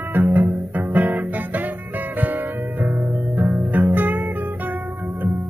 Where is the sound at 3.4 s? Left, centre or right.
Right.